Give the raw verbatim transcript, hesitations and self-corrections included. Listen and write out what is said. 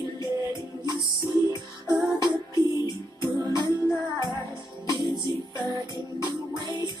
Letting you see other people, and I'm busy finding new ways.